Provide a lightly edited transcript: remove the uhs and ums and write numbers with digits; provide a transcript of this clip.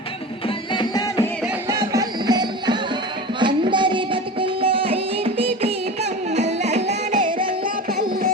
మల్లల్ల నేరల్ల పల్లెల్లా. అందరి బతుకుల్లో అయ్యింది దీపం మల్లల్ల నేరల్ల పల్లె.